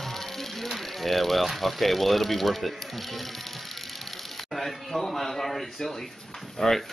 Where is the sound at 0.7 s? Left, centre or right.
Centre.